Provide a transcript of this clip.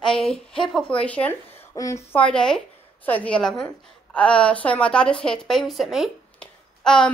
A hip operation on Friday, so the 11th. So my dad is here to babysit me.